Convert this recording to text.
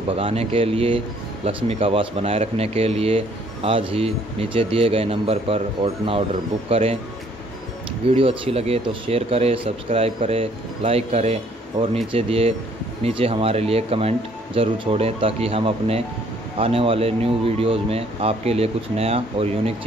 भगाने के लिए, लक्ष्मी का वास बनाए रखने के लिए आज ही नीचे दिए गए नंबर पर अपना ऑर्डर बुक करें। वीडियो अच्छी लगे तो शेयर करें, सब्सक्राइब करें, लाइक करें और नीचे हमारे लिए कमेंट ज़रूर छोड़ें ताकि हम अपने आने वाले न्यू वीडियोज़ में आपके लिए कुछ नया और यूनिक।